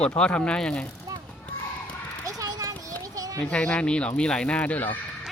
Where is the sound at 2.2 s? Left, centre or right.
Right.